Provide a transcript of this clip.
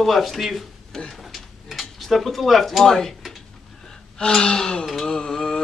Left, Steve. Step with the left. Come on.